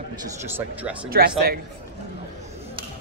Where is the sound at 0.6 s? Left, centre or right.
Centre.